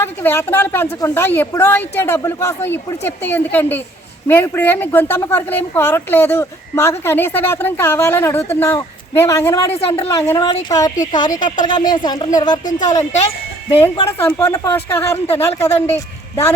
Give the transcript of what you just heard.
వేతనాలు పెంచకుండా ఎప్పుడో ఇచ్చే డబ్బుల కోసం ఇప్పుడు చెప్తే ఎందుకండి? మేము ఇప్పుడు ఏమి గొంతమ్మ కొరకలు ఏమి కోరట్లేదు. మాకు కనీస వేతనం కావాలని అడుగుతున్నాం. మేము అంగన్వాడీ సెంటర్లో అంగన్వాడీ కార్యకర్తలుగా మేము సెంటర్ నిర్వర్తించాలంటే మేము కూడా సంపూర్ణ పోషకాహారం తినాలి కదండి. దాని.